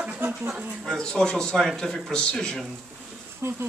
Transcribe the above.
With social scientific precision.